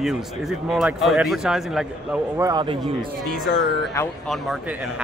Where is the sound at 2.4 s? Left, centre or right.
Centre.